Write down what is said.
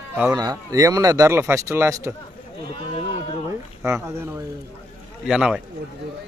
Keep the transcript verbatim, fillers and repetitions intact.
అవునా? ఏమున్నాయి ధరలు ఫస్ట్ లాస్ట్? ఎనభై.